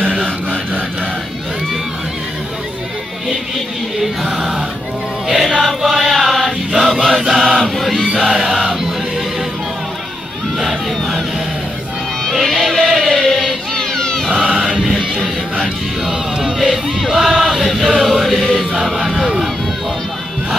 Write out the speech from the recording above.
Matata ntate Manesa. Ke nako ya Ditoko tsa modisa ya molemo ntate Manesa. Re lebeletse Ka nnete le kantiyo. Re theoletsa bana ba mokoma.